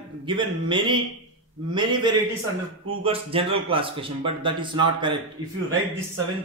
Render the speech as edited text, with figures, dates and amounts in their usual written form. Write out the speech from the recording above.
Given many, many varieties under Kruger's general classification, but that is not correct. If you write this 7